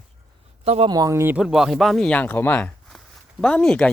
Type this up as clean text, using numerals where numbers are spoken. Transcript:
แต่ว่าหม่องนี้เพิ่นบอกให้บ่าวมีย่างเข้ามา บ่าวมีก็